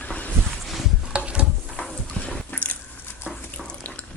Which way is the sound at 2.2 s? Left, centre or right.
Left.